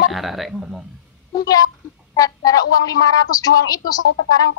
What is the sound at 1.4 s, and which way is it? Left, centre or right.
A woman's voice, left.